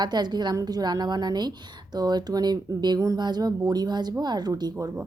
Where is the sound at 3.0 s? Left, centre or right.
Right.